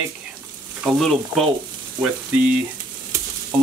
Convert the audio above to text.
Make a little boat with the